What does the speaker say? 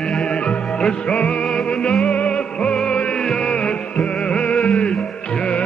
Шавна.